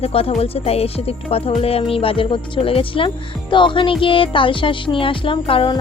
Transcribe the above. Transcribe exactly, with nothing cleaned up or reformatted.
কথা বলছে, তাই এর সাথে একটু কথা বলে আমি বাজার করতে চলে গেছিলাম। তো ওখানে গিয়ে তালশাঁস নিয়ে আসলাম, কারণ।